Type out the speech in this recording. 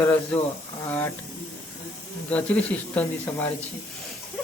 સરસ જો 8 જો ચેટલી સિસ્ટમથી સમારે છે.